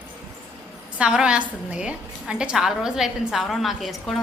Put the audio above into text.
సవరం వేస్తుంది. అంటే చాలా రోజులు అయిపోయింది సవరం నాకు వేసుకోవడం.